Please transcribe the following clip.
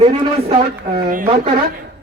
माफ करा.